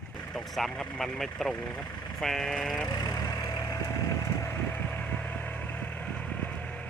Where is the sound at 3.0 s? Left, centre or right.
Left.